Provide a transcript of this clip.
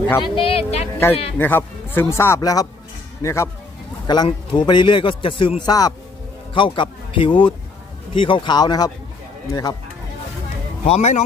ครับ ใกล้เนี่ยครับซึมซาบแล้วครับเนี่ยครับ กำลังถูไปเรื่อยๆก็จะซึมซาบ เข้ากับผิว ที่ขาวๆนะครับนี่ครับ หอมไหมน้อง?